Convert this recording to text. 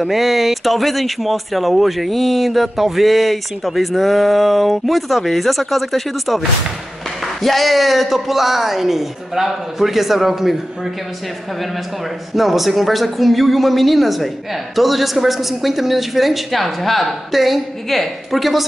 Também. Talvez a gente mostre ela hoje ainda. Talvez, sim, talvez não. Muito talvez. Essa casa aqui tá cheia dos talvez. E aí, Topuline? Tô bravo com você. Por que você tá bravo comigo? Porque você fica vendo minhas conversas. Não, você conversa com 1001 meninas, velho. É. Todo dia você conversa com 50 meninas diferentes? Tem algo de errado? Tem. O que é? Porque você